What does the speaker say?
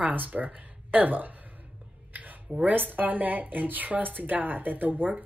Prosper, ever. Rest on that and trust God that the work